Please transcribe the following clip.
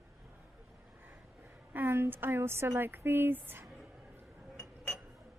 And I also like these.